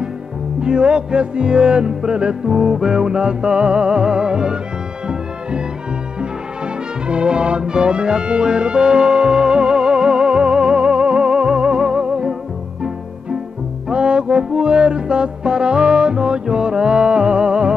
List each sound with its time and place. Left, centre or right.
0.6 s music: right
6.6 s music: right
13.8 s music: right